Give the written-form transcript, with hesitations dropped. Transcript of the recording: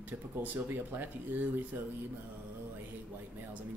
Typical Sylvia Plath, oh, it's so emo, oh, I hate white males. I mean,